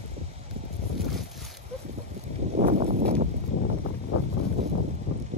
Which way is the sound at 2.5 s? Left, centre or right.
Centre.